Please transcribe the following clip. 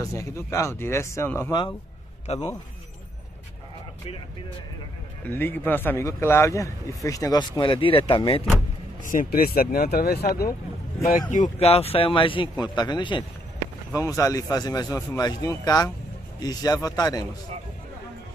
Aqui do carro, direção normal, tá bom? Ligue para nossa amiga Cláudia e feche negócio com ela diretamente, sem precisar de nenhum atravessador, para que o carro saia mais em conta, tá vendo, gente? Vamos ali fazer mais uma filmagem de um carro e já voltaremos.